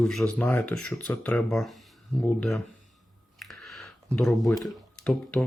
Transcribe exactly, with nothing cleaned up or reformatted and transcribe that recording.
Ви вже знаєте, що це треба буде доробити. Тобто.